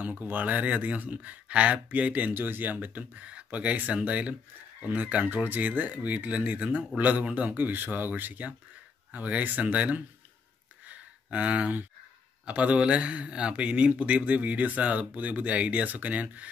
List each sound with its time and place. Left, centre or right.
0.0 s speech: right
2.3 s speech: right
10.9 s a sound: right
12.4 s speech: right